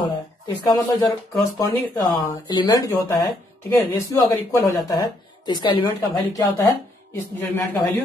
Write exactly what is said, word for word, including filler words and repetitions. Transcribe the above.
हो रहा है। तो इसका मतलब जब करस्पॉन्डिंग एलिमेंट जो होता है, ठीक है, रेशियो अगर इक्वल हो जाता है तो इसका एलिमेंट का वैल्यू क्या होता है, इस एलिमेंट का वैल्यू।